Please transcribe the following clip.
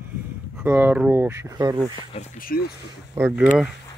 Хороший, хороший. Распушился. Ага.